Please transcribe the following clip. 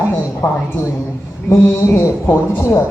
แห่งความจริง มีเหตุผลเชื่อ